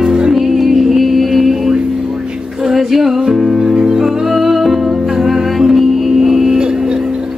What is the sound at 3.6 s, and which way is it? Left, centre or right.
Music, right.